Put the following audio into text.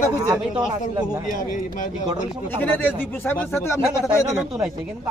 আমি তো আসলাম না। এখানে এসডিপি সাহেবের সাথে আপনি কথা কয়ে দেখেন। নতুন আইছে কিন্তু।